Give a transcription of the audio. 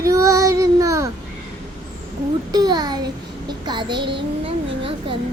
വരുമായിരുന്നു. കൂട്ടുകാരെ, ഈ കഥയിൽ നിന്ന് നിങ്ങൾക്ക്.